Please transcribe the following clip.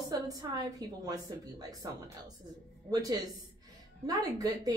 Most of the time, people want to be like someone else, which is not a good thing.